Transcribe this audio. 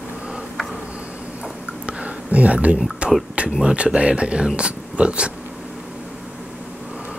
I think I didn't put too much of that in, but.